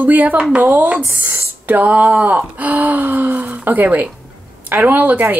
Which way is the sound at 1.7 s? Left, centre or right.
Right.